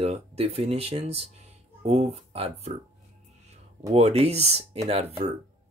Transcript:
The definitions of adverb. What is an adverb?